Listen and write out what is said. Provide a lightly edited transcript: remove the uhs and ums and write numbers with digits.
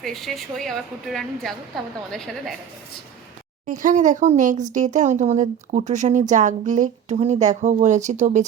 Fresh fresh হই, আবার কুট্টুরানি জাগুক, তারপর তোমাদের সাথে দেখা করছি। এখানে দেখো নেক্সট ডেতে আমি তোমাদের কুটুসানি জাগলে একটুখানি দেখো বলেছি, তো।